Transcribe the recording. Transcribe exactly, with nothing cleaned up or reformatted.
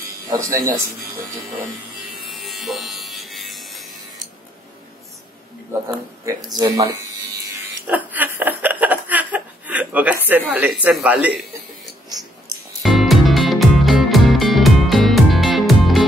Harus nanya sih kayak cukuran di belakang kayak Zayn Malik. Bukan Zayn Malik, Zayn balik.